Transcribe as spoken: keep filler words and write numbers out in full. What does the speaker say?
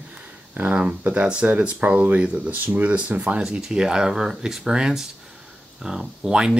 Um, but that said, it's probably the, the smoothest and finest E T A I've ever experienced. Um, winding.